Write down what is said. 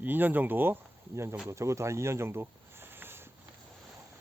2년 정도, 2년 정도, 적어도 한 2년 정도.